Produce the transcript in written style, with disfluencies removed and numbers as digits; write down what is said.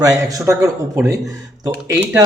প্রায় 100 টাকার উপরে। তো এইটা।